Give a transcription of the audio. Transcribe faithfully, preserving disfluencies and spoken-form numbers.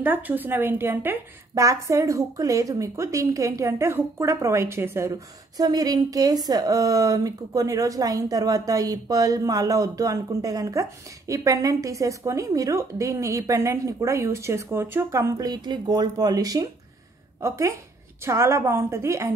ఇందాక చూసినవి ఏంటి అంటే back side hook లేదు మీకు, దీనికి ఏంటి అంటే హుక్ కూడా ప్రొవైడ్ చేశారు. సో మీరు ఇన్ కేస్ మీకు కొన్ని రోజులు అయిన తర్వాత ఈ పర్ల్ మాల వద్దు అనుకుంటే కనుక ఈ పెండెంట్ తీసేసుకొని మీరు దీన్ని ఈ పెండెంట్ని కూడా యూజ్ చేసుకోవచ్చు. Completely gold polishing, okay, చాలా బాగుంటుంది. అండ్.